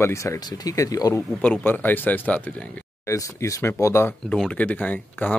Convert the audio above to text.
वाली साइड से, ठीक है जी। और ऊपर ऊपर आहिस्ता आहिस्ता आते जाएंगे। इसमें पौधा ढूंढ के दिखाएं कहाँ।